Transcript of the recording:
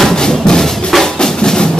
(no speech)